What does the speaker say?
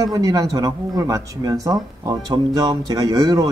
환자분이랑 저랑 호흡을 맞추면서 점점 제가 여유로워.